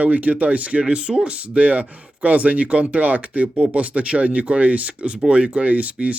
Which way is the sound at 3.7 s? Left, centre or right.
Right.